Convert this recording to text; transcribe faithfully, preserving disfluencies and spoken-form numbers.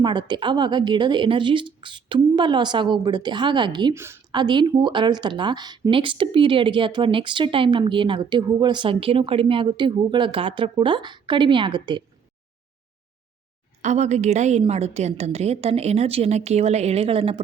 ಮಾಡುತ್ತೆ. ಆವಾಗ ಗಿಡದ ಎನರ್ಜಿ ತುಂಬ ಲಾಸ್ ಆಗೋಗ್ಬಿಡುತ್ತೆ. ಹಾಗಾಗಿ ಅದೇನು ಹೂ ಅರಳ್ತಲ್ಲ, ನೆಕ್ಸ್ಟ್ ಪೀರಿಯಡ್ಗೆ ಅಥವಾ ನೆಕ್ಸ್ಟ್ ಟೈಮ್ ನಮ್ಗೆ ಏನಾಗುತ್ತೆ, ಹೂಗಳ ಸಂಖ್ಯೆನೂ ಕಡಿಮೆ ಆಗುತ್ತೆ, ಹೂಗಳ ಗಾತ್ರ ಕೂಡ ಕಡಿಮೆ ಆಗುತ್ತೆ. ಆವಾಗ ಗಿಡ ಏನು ಮಾಡುತ್ತೆ ಅಂತಂದರೆ ತನ್ನ ಎನರ್ಜಿಯನ್ನು ಕೇವಲ ಎಳೆಗಳನ್ನು.